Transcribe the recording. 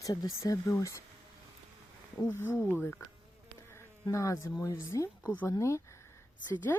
Це до себе ось у вулик. На зиму і взимку вони сидять.